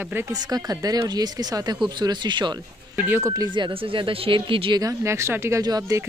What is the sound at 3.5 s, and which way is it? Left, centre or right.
Speech, right.